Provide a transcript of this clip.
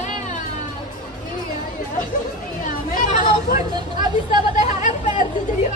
Iya. Iya, memang. Walaupun habis dapat THR PRJ jadi.